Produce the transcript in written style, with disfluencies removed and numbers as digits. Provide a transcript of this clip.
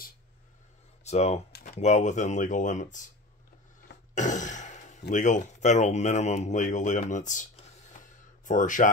So, well within legal limits. Legal, federal minimum legal limits for a shot.